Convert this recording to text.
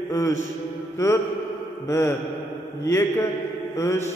3, 4, 1, 2, 3.